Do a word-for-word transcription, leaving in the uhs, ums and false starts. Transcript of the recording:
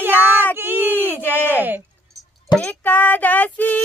की जय। एकादशी।